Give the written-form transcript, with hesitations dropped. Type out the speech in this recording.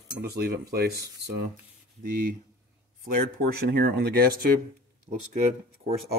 We'll just leave it in place. So the flared portion here on the gas tube looks good. Of course,